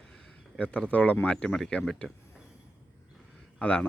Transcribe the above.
എത്രത്തോളം മാറ്റിമറിക്കാൻ പറ്റും, അതാണ്.